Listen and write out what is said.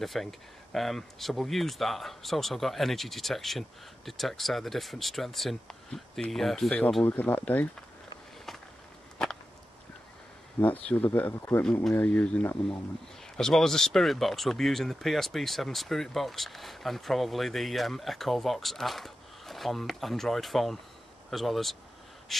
Of thing. So we'll use that. It's also got energy detection, detects the different strengths in the field. Just have a look at that, Dave. And that's the other bit of equipment we are using at the moment. As well as the spirit box, we'll be using the PSB7 spirit box and probably the Echovox app on Android phone, as well as